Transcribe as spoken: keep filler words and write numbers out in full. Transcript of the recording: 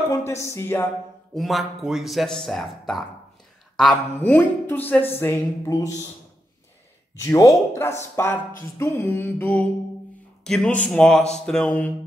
Acontecia, uma coisa é certa. Há muitos exemplos de outras partes do mundo que nos mostram.